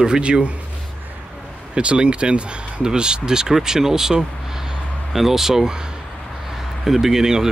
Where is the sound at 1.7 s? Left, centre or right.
Right.